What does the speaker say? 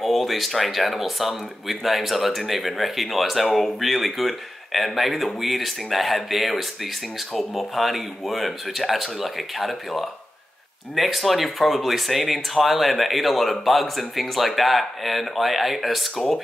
All these strange animals, some with names that I didn't even recognize. They were all really good. And maybe the weirdest thing they had there was these things called mopani worms, which are actually like a caterpillar. Next one you've probably seen in Thailand, they eat a lot of bugs and things like that. And I ate a scorpion.